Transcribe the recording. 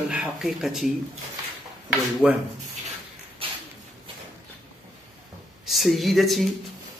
الحقيقة والوهم. سيدتي.